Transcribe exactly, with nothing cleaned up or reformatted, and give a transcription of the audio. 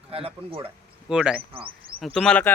खायला पण गोड आहे. गोड आहे. हा. मग तुम्हाला काय?